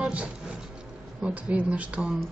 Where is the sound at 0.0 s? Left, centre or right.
Right.